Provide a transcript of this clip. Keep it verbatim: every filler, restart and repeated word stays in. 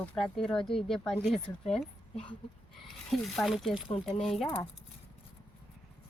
ప్రతిరోజు ఇదే పని చేసుడు ఫ్రెండ్స్. ఈ పని చేసుకుంటేనే ఇక.